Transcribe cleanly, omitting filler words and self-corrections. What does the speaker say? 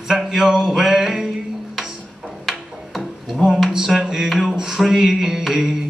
That your ways won't set you free.